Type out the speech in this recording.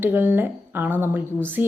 ആണ് നമ്മൾ യൂസ്.